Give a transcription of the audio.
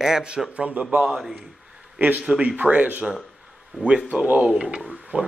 Absent from the body is to be present with the Lord. What